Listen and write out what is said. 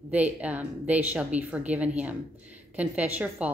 they shall be forgiven him. Confess your faults.